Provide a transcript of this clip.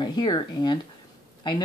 Right here, and I know.